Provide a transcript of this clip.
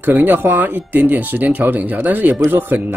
可能要花一点点时间调整一下，但是也不是说很难。